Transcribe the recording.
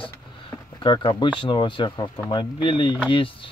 Как обычно во всех автомобилях есть.